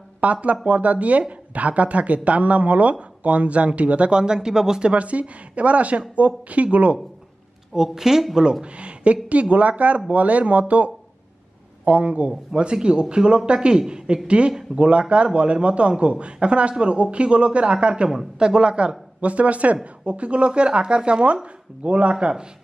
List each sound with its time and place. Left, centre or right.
0.2 s speech: right
4.1 s speech: right
4.8 s speech: right
7.7 s speech: centre
8.7 s speech: right
19.2 s speech: right